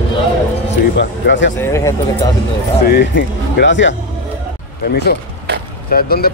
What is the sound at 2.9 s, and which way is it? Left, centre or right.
Speech, left.